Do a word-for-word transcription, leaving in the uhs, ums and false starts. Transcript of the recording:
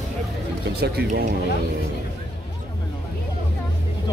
C'est comme ça qu'ils vont. Euh...